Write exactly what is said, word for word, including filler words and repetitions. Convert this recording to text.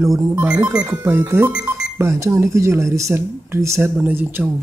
Load នេះបើនេះក៏ copy ទេបាទអញ្ចឹងនេះគឺជាកន្លែង reset reset បើនៅយើងចង់។